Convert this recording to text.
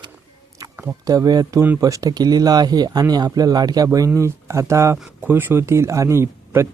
वक्तव्यातून स्पष्ट केलेलं आहे आणि आपल्या लाडक्या बहिणी आता खुश होतील आणि.